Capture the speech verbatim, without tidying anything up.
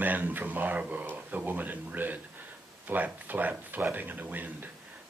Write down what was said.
Man from Marlborough, the woman in red, flap, flap, flapping in the wind.